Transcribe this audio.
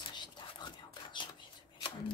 Sagittaire, 1er au 15 janvier 2022.